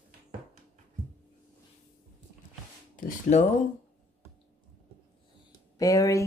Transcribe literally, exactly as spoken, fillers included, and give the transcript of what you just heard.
Too slow. Pairing.